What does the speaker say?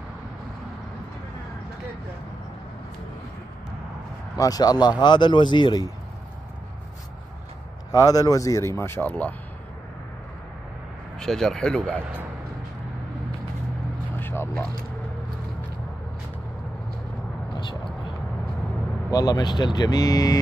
ما شاء الله هذا الوزيري، هذا الوزيري ما شاء الله، شجر حلو بعد ما شاء الله، ما شاء الله. والله مشتل جميل.